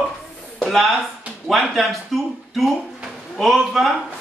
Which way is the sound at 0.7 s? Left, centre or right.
Centre.